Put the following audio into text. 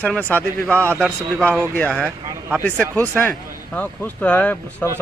Sir में शादी विवाह आदर्श विवाह हो गया है, आप इससे खुश हैं? हाँ, खुश तो है सब।